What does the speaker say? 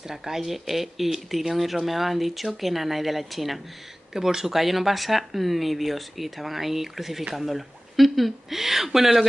Nuestra calle, y Tyrion y Romeo han dicho que Nanay de la China, que por su calle no pasa ni Dios, y estaban ahí crucificándolo. Bueno, lo que